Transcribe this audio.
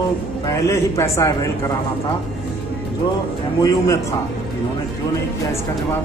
पहले ही पैसा अवेल कराना था जो MOU में था, इन्होंने क्यों नहीं किया, इसका जवाब।